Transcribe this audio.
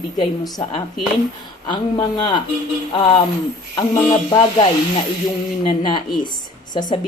Ibigay mo sa akin ang mga bagay na iyong ninanais. Sasabihin